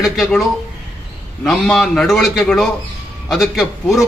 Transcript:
ಹೇಳಿಕೆಗಳು, ನಮ್ಮ ನಡವಳಿಕೆಗಳು ಅದಕ್ಕೆ ಪೂರಕ.